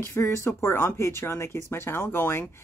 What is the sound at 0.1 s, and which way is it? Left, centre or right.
Speech, left.